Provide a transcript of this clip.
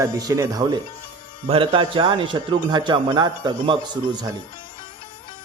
दिशेने धावले. भरताच्या आणि शत्रुघ्नाच्या मनात तगमग सुरू झाली.